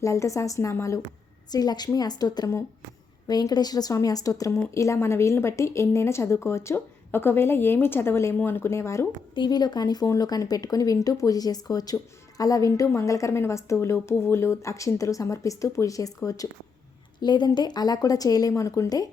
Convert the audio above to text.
లలిత సహస్రనామాలు, శ్రీ లక్ష్మీ అష్టోత్తరము, వెంకటేశ్వర స్వామి అష్టోత్తరము ఇలా మన వీలుని బట్టి ఎన్నైనా చదువుకోవచ్చు. ఒకవేళ ఏమీ చదవలేము అనుకునేవారు టీవీలో కానీ ఫోన్లో కానీ పెట్టుకొని వింటూ పూజ చేసుకోవచ్చు. అలా వింటూ మంగళకరమైన వస్తువులు, పువ్వులు, అక్షింతలు సమర్పిస్తూ పూజ చేసుకోవచ్చు. లేదంటే అలా కూడా చేయలేము అనుకుంటే.